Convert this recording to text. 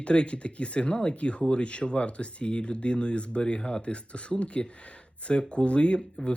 І третій такий сигнал, який говорить, що варто з цією людиною зберігати стосунки, це коли ви